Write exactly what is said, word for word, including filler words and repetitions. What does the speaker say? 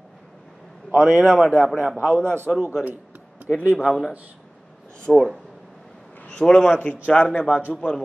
અને એના માટે આપણે આ ભાવના શરૂ કરી. કેટલી ભાવના છે? સોળ. સોળમાંથી ચારને બાજુ પર.